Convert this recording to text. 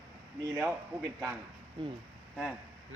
นี่แล้วผู้เป็นกลาง